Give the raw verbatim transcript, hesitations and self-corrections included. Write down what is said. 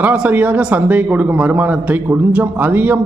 சராசரியாக சந்தை கொடுக்கும் வருமானத்தை கொஞ்சம் அதிகம்.